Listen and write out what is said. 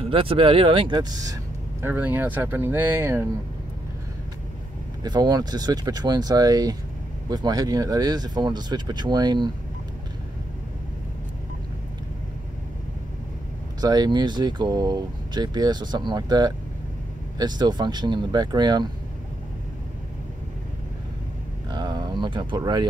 That's about it. I think that's everything else happening there. And if I wanted to switch between, say, with my head unit that is, if I wanted to switch between, say, music or GPS or something like that, it's still functioning in the background. I'm not going to put radio.